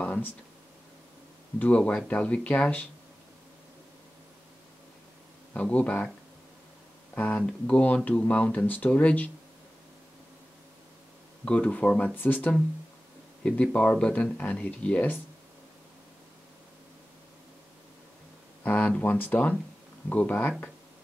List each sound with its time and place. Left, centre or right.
0.0 s a sound: left
2.0 s speech: centre
5.5 s speech: centre
7.2 s speech: centre
11.4 s speech: centre
18.6 s speech: centre